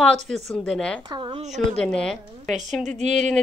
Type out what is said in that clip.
Hot Wheels'ını dene. Tamam. Şunu dene. Ve şimdi diğerini.